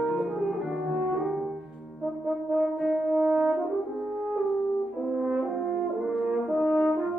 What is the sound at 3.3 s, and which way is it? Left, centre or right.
French horn, centre.